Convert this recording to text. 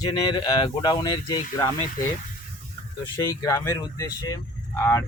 গোডাউনের যে গ্রামেতে, তো সেই গ্রামের উদ্দেশ্যে। আর